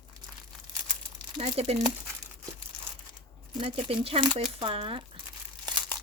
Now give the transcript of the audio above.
น่าจะเป็นช่างไฟฟ้า